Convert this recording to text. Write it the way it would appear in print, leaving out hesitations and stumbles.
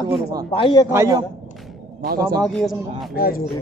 भाई ये खाइयो। माँ की कसम।